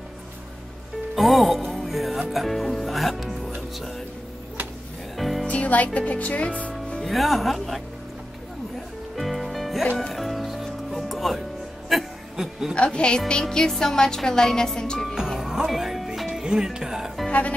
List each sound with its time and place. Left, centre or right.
1.1 s speech: centre
5.1 s music: centre
5.5 s speech: left
5.9 s music: left
7.1 s speech: centre
9.1 s music: centre
12.7 s music: left
13.3 s speech: centre
15.1 s music: centre
16.4 s speech: centre
17.3 s speech: left